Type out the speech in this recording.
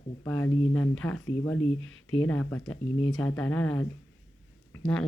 Upālī Nandasīvalī, therā pañca ime jātā nalāṭe